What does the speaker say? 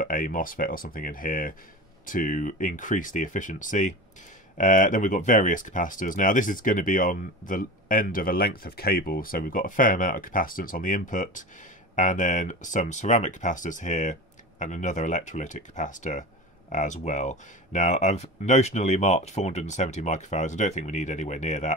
A MOSFET or something in here to increase the efficiency. Then we've got various capacitors. Now this is going to be on the end of a length of cable, so we've got a fair amount of capacitance on the input, and then some ceramic capacitors here, and another electrolytic capacitor as well. Now I've notionally marked 470 microfarads. I don't think we need anywhere near that.